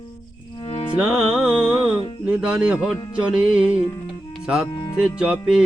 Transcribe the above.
স্নানে দানে হর্চনে সাথে জপে।